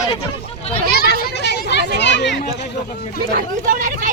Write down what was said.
मी घरी जाऊन.